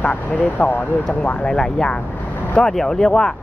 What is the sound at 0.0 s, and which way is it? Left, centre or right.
Speech, left.